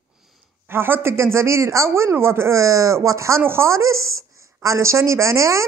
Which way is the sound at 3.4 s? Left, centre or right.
Right.